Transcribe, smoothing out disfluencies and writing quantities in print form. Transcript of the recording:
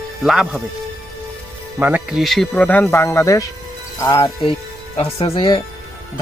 লাভ হবে। মানে কৃষি প্রধান বাংলাদেশ, আর এই হচ্ছে যে।